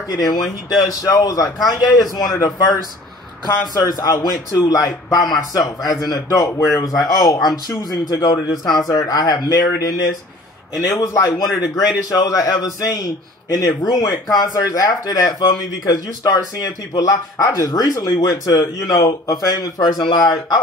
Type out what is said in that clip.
And when he does shows, like Kanye is one of the first concerts I went to like by myself as an adult, where it was like, oh, I'm choosing to go to this concert. I have merit in this. And it was like one of the greatest shows I ever seen. And it ruined concerts after that for me because you start seeing people live. I just recently went to, you know, a famous person live.